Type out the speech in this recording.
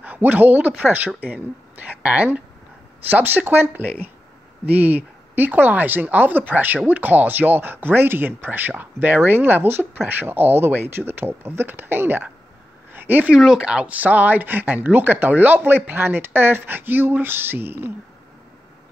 would hold the pressure in, and subsequently the equalizing of the pressure would cause your gradient pressure, varying levels of pressure all the way to the top of the container. If you look outside and look at the lovely planet Earth, you will see.